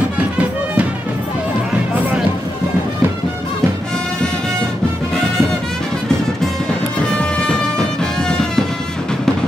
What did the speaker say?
(no speech)